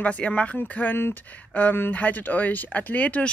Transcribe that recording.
Was ihr machen könnt, haltet euch athletisch.